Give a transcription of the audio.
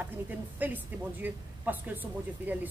Trinite, nou felisite Bondye paske l se yon Bondye fidèl.